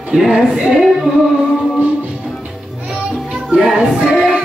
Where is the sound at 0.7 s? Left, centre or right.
Centre.